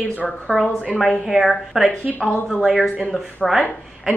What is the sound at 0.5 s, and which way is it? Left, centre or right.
Speech, centre.